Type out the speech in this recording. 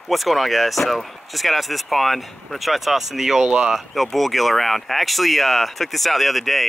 What's going on, guys? So just got out to this pond. I'm gonna try tossing the old bullgill around. I actually took this out the other day.